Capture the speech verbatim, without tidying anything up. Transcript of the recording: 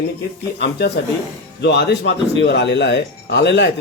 की आमच्यासाठी जो आदेश मातोश्रीवर आलेला आहे आलेला आहे.